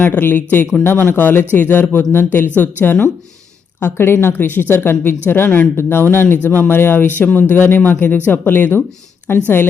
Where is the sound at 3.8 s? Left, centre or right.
Left.